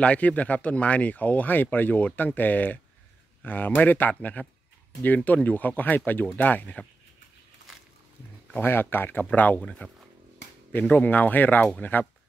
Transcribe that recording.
หลายคลิปนะครับ ต้นไม้นี่เขาให้ประโยชน์ตั้งแต่ ไม่ได้ตัดนะครับ ยืนต้นอยู่เขาก็ให้ประโยชน์ได้นะครับ เขาให้อากาศกับเรานะครับ เป็นร่มเงาให้เรานะครับ